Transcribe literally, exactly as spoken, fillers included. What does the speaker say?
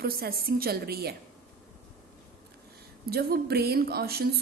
Processing चल रही है। जब वो ब्रेन क्वेश्चंस।